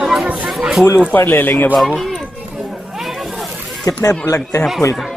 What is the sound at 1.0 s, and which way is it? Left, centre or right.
Speech, left.